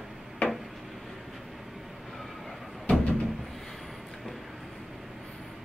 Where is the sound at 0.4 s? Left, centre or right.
Left.